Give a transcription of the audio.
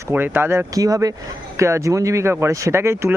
করে, তাদের কীভাবে জীবন জীবিকা করে সেটাকেই তুলে।